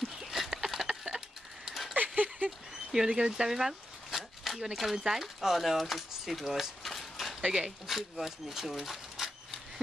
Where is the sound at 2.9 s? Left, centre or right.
Centre.